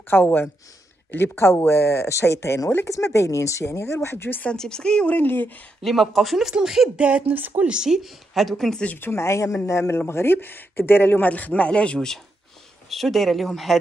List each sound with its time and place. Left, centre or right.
0.1 s speech: left
4.6 s speech: centre
5.0 s speech: left
5.8 s speech: centre
7.0 s speech: right
7.3 s speech: right
7.6 s speech: centre
8.9 s speech: left
9.2 s speech: left
9.9 s speech: left
12.9 s speech: centre